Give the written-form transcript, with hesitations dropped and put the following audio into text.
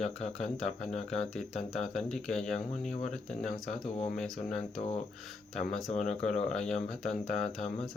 yakkhagandhabbanāgā, tiṭṭhantā santike yaṃ munivaravacanaṃ sādhavo me suṇantu. Dhammassavanakālo ayambhadantā.